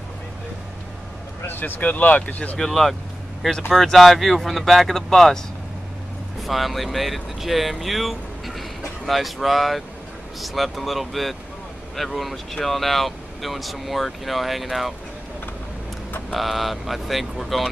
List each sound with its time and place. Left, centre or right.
1.4 s speech: left
2.6 s speech: centre
6.4 s speech: centre
16.3 s speech: centre